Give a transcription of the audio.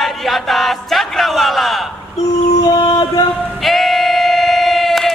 Di atas cakrawala. Tuaga.